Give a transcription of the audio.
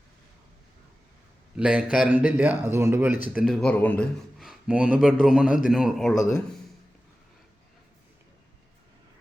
കറണ്ടില്ല, അതുകൊണ്ട് വെളിച്ചത്തിന്റെ ഒരു കുറവുണ്ട്. 3 ബെഡ്റൂമാണ് ഇതിന് ഉള്ളത്.